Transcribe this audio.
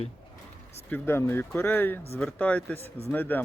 З Південної Кореї, звертайтесь, знайдемо.